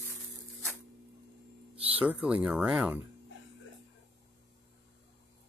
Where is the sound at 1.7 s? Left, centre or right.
Right.